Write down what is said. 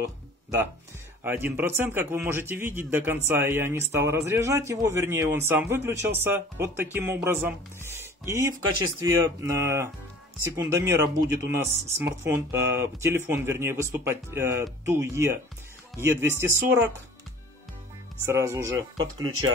Да, 1%, как вы можете видеть, до конца я не стал разряжать его, вернее, он сам выключился вот таким образом. И в качестве секундомера будет у нас смартфон, телефон, вернее, выступать 2E E240. Сразу же подключаю.